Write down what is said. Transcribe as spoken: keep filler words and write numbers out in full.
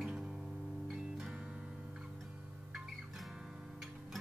(no speech)